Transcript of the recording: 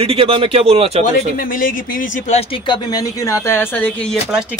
Quality के बारे में क्या बोलना चाहते हो? क्वालिटी में मिलेगी, पीवीसी प्लास्टिक का भी मैनिक्विन आता है। ऐसा देखिए ये प्लास्टिक।